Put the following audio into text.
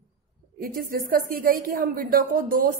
ये चीज डिस्कस की गई कि हम विंडो को दो